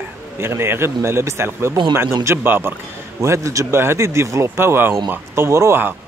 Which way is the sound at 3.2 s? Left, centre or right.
Right.